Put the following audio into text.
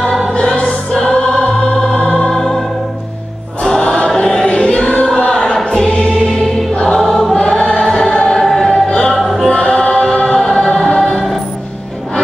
The storm. Father, you are King over the flood.